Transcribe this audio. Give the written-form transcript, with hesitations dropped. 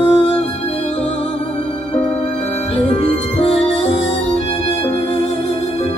מאוד להתפלל ביניהם.